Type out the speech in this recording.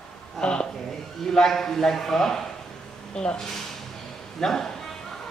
Okay. You like pho? No. No?